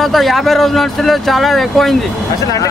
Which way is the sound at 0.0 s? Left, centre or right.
Centre.